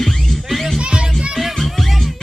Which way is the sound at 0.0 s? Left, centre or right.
Centre.